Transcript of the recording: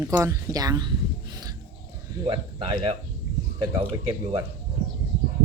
ก่อนยาง อยู่วัดตายแล้ว แต่เก่าไปเก็บอยู่วัด